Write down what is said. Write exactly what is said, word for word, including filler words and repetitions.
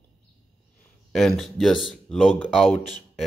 And just log out.